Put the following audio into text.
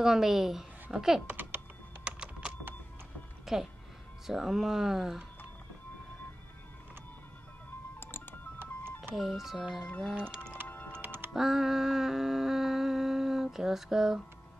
Gonna be okay. Okay, so I'm okay, so I have that. Okay, let's go.